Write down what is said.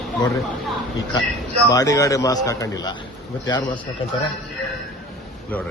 ನೋಡ್ರಿ, ಈ ಬಾಡಿಗಾರ್ಡೆ ಮಾಸ್ಕ್ ಹಾಕೊಂಡಿಲ್ಲ, ಮತ್ತೆ ಯಾರು ಮಾಸ್ಕ್ ಹಾಕೊಂತಾರ ನೋಡ್ರಿ.